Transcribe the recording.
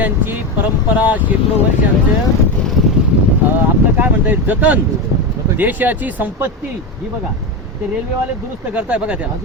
यांची परंपरा शेकडो वर्षांचं आपलं काय म्हणताय जतन, देशाची संपत्ती ही बघा, ते रेल्वेवाले दुरुस्त करताय बघा त्याला.